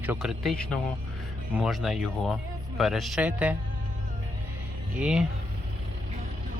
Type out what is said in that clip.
Нічого критичного, можна його перешити і.